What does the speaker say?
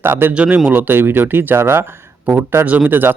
তাদের জন্যই মূলত এই ভিডিওটি। যারা ভুট্টার জমিতে।